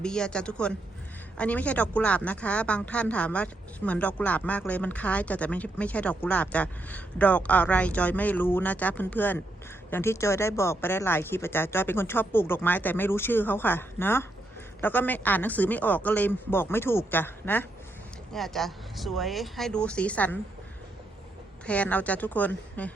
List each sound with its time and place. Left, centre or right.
0.0 s speech: centre
21.7 s speech: centre